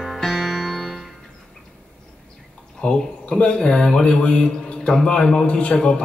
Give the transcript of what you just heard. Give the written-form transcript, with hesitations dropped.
好，咁咧我哋會撳翻去 multi track 個版。